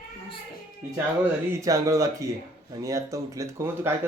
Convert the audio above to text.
मस्त. हिची आंघोळ झाली, हिची आंघोळ बाकी आहे आणि आता उठलेत. कोमल, तू काय?